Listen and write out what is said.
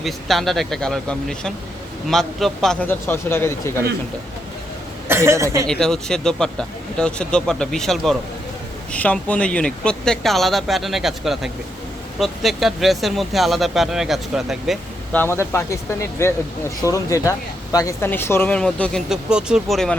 Standard একটা colour combination, মাত্র 5600 টাকা দিচ্ছে এই কালেকশনটা। এটা দেখেন, এটা হচ্ছে দোপাট্টা, এটা হচ্ছে দোপাট্টা, বিশাল বড়, সম্পূর্ণ ইউনিক। প্রত্যেকটা আলাদা প্যাটার্নে কাজ করা থাকবে, প্রত্যেকটা ড্রেসের মধ্যে আলাদা প্যাটার্নে কাজ করা থাকবে। তো আমাদের পাকিস্তানি শোরুম যেটা, পাকিস্তানি শোরুমের মধ্যেও কিন্তু প্রচুর পরিমাণে।